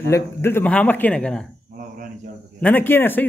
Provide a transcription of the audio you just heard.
لږ دلته مخامخ کښېنه که نه. مړه ورانې جاړ پکې. نه نه، کښېنه، صحیح.